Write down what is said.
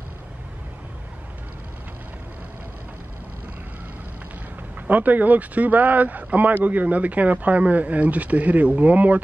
I don't think it looks too bad. I might go get another can of primer and just to hit it one more